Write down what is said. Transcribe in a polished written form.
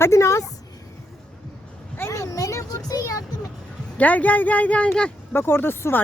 Hadi Naz. Anne bana burada yardım et. Gel gel gel gel gel. Bak orada su var.